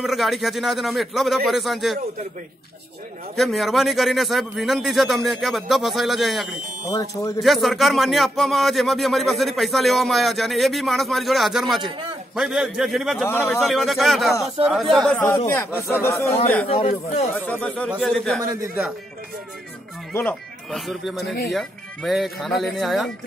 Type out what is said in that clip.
ગાડી ખેંચીને આવ્યા છે અને અમે એટલા બધા પરેશાન છે કે મહેરબાની કરીને સાહેબ, વિનંતી છે તમને કે આ બધા ફસાયેલા છે અહીંયા આગળ. જે સરકાર માન્ય આપવામાં આવે છે એમાં બી અમારી પાસેથી પૈસા લેવામાં આવ્યા છે અને એ બી માણસ મારી જોડે હાજરમાં છે. ભાઈ, જેની પાસે જમવાના પૈસા લેવા કયા હતા? 200 રૂપિયા મને દીધા. બોલો. 200 रुपये मैंने दिया, मैं खाना लेने आया।